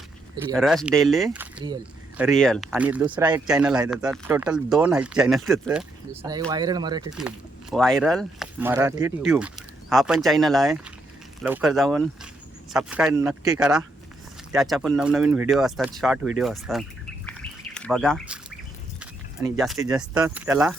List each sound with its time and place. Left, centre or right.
0.5 s speech: centre
2.2 s speech: centre
6.5 s speech: centre
7.1 s speech: centre
17.2 s bird: centre
18.9 s livestock: centre
20.1 s speech: centre